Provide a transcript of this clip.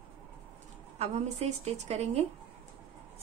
अब हम इसे स्टिच करेंगे।